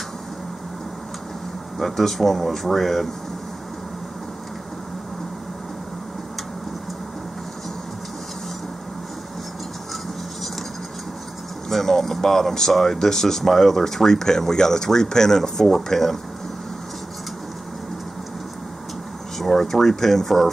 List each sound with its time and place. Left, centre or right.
1.8 s speech: centre
11.7 s a sound: centre
12.2 s speech: centre
19.3 s speech: centre